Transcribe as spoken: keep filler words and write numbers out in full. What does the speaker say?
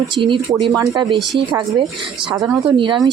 চিনির পরিমাণটা বেশিই থাকবে। সাধারণত নিরামিষ।